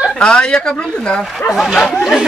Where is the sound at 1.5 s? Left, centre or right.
Centre.